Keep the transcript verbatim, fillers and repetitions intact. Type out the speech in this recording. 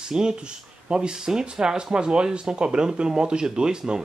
Novecentos reais como as lojas estão cobrando pelo Moto G dois? Não.